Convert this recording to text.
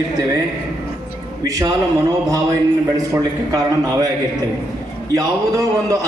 ಇರ್ತೇವೆ. ವಿಶಾಲ ಮನೋಭಾವವನ್ನು ಬೆಳೆಸ್ಕೊಳ್ಳಿಕ್ಕೆ ಕಾರಣ ನಾವೇ ಆಗಿರ್ತೇವೆ. ಯಾವುದೋ ಒಂದು.